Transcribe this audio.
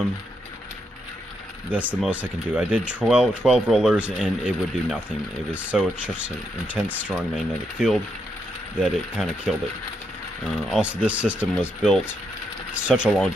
That's the most I can do. I did 12 rollers and it would do nothing. It was such an intense, strong magnetic field that it kind of killed it. Also, this system was built such a long